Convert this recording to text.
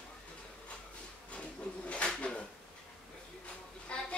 Bez ručke.